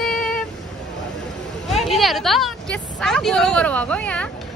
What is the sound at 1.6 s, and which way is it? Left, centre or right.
Speech, centre.